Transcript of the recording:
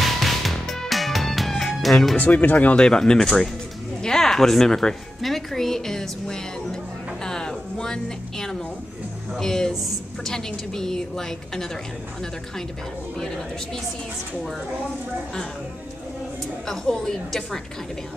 And so we've been talking all day about mimicry. Yeah. What is mimicry? Mimicry is when one animal is pretending to be like another animal, another kind of animal, be it another species or a wholly different kind of animal.